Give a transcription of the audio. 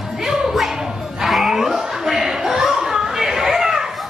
De un huevo. ¿De un huevo? ¿De veras?